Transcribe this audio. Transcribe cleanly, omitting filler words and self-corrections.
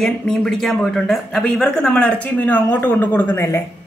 മീൻ പിടിക്കാൻ പോയിട്ടുണ്ട്. അപ്പൊ ഇവർക്ക് നമ്മൾ ഇറച്ചി മീനും അങ്ങോട്ട് കൊണ്ടു കൊടുക്കുന്നതല്ലേ.